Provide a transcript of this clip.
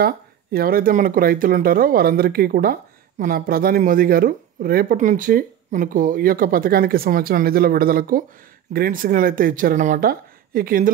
ఎవరైతే మనకు రైతులు ఉంటారో వారందరికీ కూడా మన ప్రధాని మోదీ గారు రేపటి నుంచి మనకు ఈ యొక్క పథకానికి సంబంధించిన నిధుల విడుదలకు గ్రీన్ సిగ్నల్ అయితే ఇచ్చారనమాట. ఇక ఇందులో